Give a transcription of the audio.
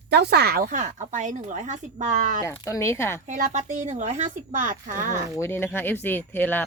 เจ้าสาวค่ะ เอาไป150 บาท จ้ะต้นนี้ค่ะ เทลาปาตี150 บาทค่ะ โอ้โหนี่นะคะ FC เทลา